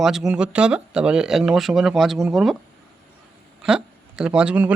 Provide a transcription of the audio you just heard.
5 গুণ করতে হবে। তারপরে 1 নম্বর সমীকরণে 5 গুণ করবো। হ্যাঁ, তাহলে 5 গুণ করলে।